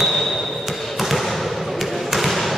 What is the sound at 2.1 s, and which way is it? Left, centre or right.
Basketball bounce, centre.